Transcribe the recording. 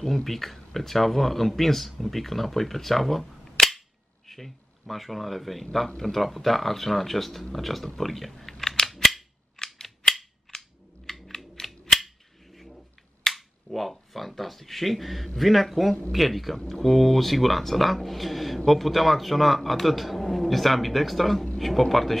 Un pic pe țeavă, împins un pic înapoi pe țeavă și manșonul a revenit, da? Pentru a putea acționa această pârghie. Wow, fantastic! Și vine cu piedică, cu siguranță, da? O putem acționa atât, este ambidextră și pe o parte.